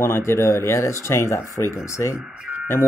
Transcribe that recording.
One I did earlier. Let's change that frequency. Then